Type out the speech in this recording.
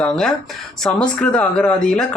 சமஸ்கிருத அகராதியில்.